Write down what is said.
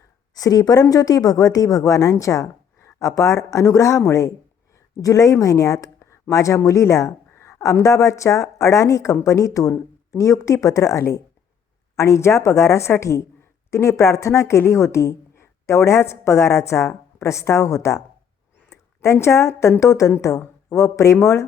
श्री परमज्योती भगवती भगवानांच्या अपार अनुग्रहामुळे जुलै महिन्यात माझ्या मुलीला अहमदाबादच्या अडानी कंपनीतून नियुक्तीपत्र आले आणि ज्या पगारासाठी तिने प्रार्थना केली होती तेवढ्याच पगाराचा प्रस्ताव होता. त्यांच्या तंतोतंत व प्रेमळ.